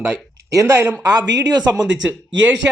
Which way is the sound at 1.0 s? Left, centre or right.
Right.